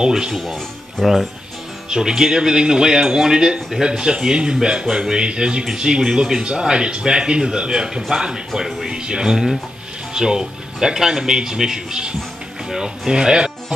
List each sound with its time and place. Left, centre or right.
0.0 s speech: centre
1.9 s speech: centre
8.5 s speech: centre
8.8 s speech: right